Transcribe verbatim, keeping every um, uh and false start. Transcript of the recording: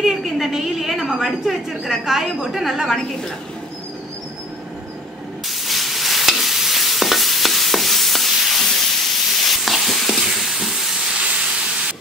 இருக்கு இந்த நெய்யிலேயே நம்ம வடிச்சு வச்சிருக்கிற காயம் போட்டு நல்லா வணக்கிக்கலாம்.